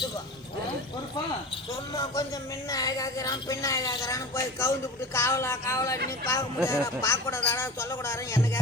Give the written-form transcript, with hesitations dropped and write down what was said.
பொறுப்பா? சும்மா கொஞ்சம் முன்ன அழகாக்குறான் பின்ன அழகாக்குறான்னு போய் கவுந்து விட்டு காவலா காவலா நீ பார்க்க முடியாதா, பார்க்க கூடாதாடா, சொல்லக்கூடாதுன்னு என்ன.